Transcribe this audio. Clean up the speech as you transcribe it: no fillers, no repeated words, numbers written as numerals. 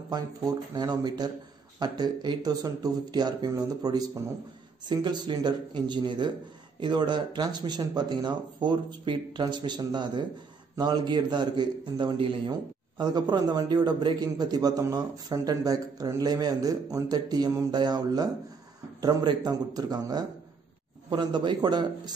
1.4 nanometer at 8250 RPMல வந்து produce பண்ணும். Single cylinder engine இது. இதோட டிரான்ஸ்மிஷன் பார்த்தீங்கன்னா 4 ஸ்பீட் டிரான்ஸ்மிஷன் தான் அது. 4 கியர் தான் இருக்குது இந்த வண்டியிலையும். அதுக்கப்புறம் இந்த வண்டியோட பிரேக்கிங் பற்றி பார்த்தோம்னா front and back ரெண்டுலேயுமே வந்து 130 mm டயா உள்ள ட்ரம் பிரேக் தான் கொடுத்துருக்காங்க. அப்புறம் இந்த பைக்கோட